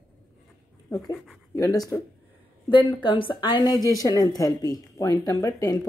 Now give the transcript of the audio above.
Okay, you understood? Then comes ionization enthalpy, point number 10.